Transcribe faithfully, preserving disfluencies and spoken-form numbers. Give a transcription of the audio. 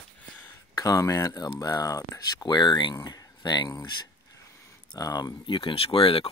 Comment about squaring things. Um, you can square the